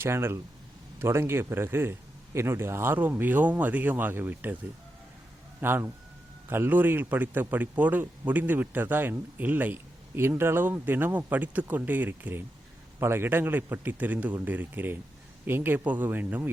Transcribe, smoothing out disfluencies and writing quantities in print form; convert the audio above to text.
Channel தொடங்கிய பிறகு என்னுடைய ஆர்வம் மிகவும் அதிகமாகிவிட்டது. நான் கல்லூரியில் படித்த படிப்போடு முடிந்து விட்டதா? இல்லை, இன்றளவும் தினமும் படித்து கொண்டே இருக்கிறேன். பல இடங்களை பற்றி தெரிந்து கொண்டிருக்கிறேன். எங்கே போக வேண்டும்?